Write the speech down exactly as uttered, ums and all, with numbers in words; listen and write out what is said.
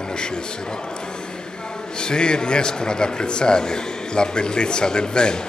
Conoscessero, se riescono ad apprezzare la bellezza del vento.